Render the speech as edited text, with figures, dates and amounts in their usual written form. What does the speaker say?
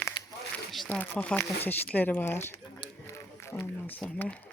İşte makarna çeşitleri var. Ondan sonra.